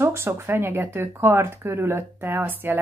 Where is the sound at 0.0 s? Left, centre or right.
Right.